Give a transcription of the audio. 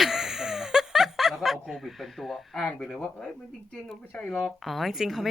ผสมกันนะแล้วก็เอาโควิดเป็นตัวอ้างไปเลยว่าเอ้ยมันจริงๆมันไม่ใช่หรอก อ๋อจริงๆเขาไม่